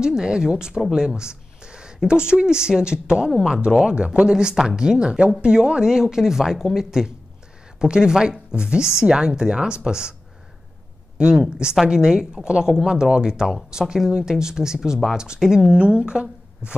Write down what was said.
De neve, outros problemas. Então, se o iniciante toma uma droga, quando ele estagna, é o pior erro que ele vai cometer. Porque ele vai viciar, entre aspas, em estagnei, eu coloco alguma droga e tal. Só que ele não entende os princípios básicos. Ele nunca